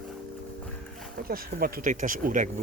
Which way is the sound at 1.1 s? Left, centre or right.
Right.